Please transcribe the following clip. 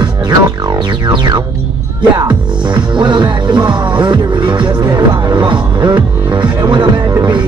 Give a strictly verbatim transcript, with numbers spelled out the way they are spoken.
Yeah, when I'm at the mall, security just can't find them all. And when I'm at the beach.